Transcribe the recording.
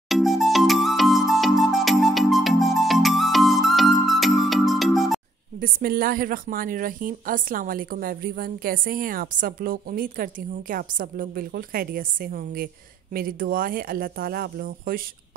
बिस्मिल्लाहिर्रहमानिर्रहीम। अस्सलाम वालेकुम एवरीवन, कैसे हैं आप सब लोग? उम्मीद करती हूँ कि आप सब लोग बिल्कुल खैरियत से होंगे। मेरी दुआ है अल्लाह ताला आप लोगों को खुश।